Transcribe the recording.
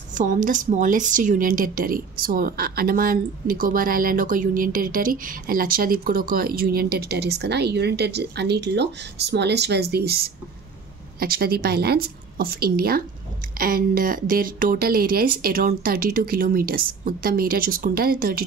Form the smallest union territory. So Andaman Nicobar island ఒక union territory and Lakshadweep కూడా ఒక union territories కదా. ఈ union territory అన్నిటిలో smallest was these Lakshadweep islands of India and their total area is around 32 kilometers. మొత్తం area చూసుకుంటే అది 32.